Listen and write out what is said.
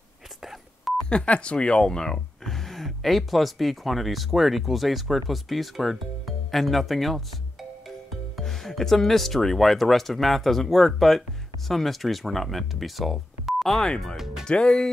It's them. As we all know, A plus B quantity squared equals A squared plus B squared, and nothing else. It's a mystery why the rest of math doesn't work, but some mysteries were not meant to be solved. I'm a day